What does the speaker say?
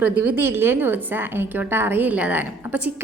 പ്രതിവിധി ഇല്ലേന്ന് ചോദിച്ചാൽ എനിക്കൊട്ടും അറിയില്ല താനും. അപ്പോൾ ചിക്കൻ.